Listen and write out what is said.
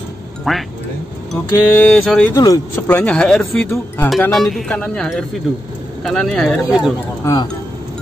Oke, sorry, itu loh sebelahnya HRV itu. Nah, kanan itu kanannya HRV itu. Kanannya HRV itu. Nah.